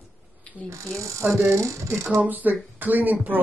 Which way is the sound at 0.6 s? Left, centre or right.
Right.